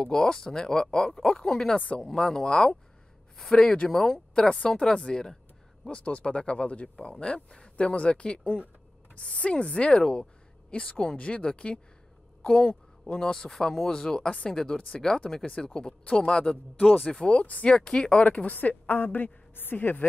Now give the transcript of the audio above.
Gosto, né? Ó, ó, ó que combinação: manual, freio de mão, tração traseira. Gostoso para dar cavalo de pau, né? Temos aqui um cinzeiro escondido aqui com o nosso famoso acendedor de cigarro, também conhecido como tomada 12 volts. E aqui, a hora que você abre, se revela.